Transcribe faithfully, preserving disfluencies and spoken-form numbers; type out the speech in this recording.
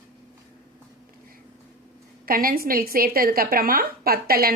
Condense milk சேர்த்ததுக்கு அப்புறமா பத்தலை.